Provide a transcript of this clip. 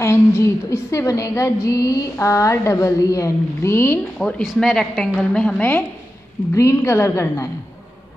NG, तो इससे बनेगा GREEN green, और इसमें रेक्टेंगल में हमें ग्रीन कलर करना है।